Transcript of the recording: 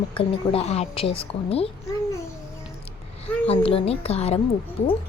ముక్కల్ని కూడా యాడ్ చేసుకొని అందులోనే కారం, ఉప్పు.